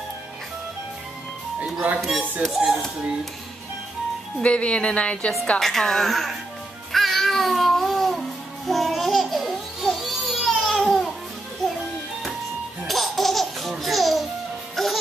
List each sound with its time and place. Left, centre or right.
1.6 s music: right
2.4 s a woman's voice: centre
4.4 s speech: left
5.6 s a woman's voice: centre
6.9 s music: centre
10.5 s babbling: centre
12.8 s laughter: centre
14.8 s music: centre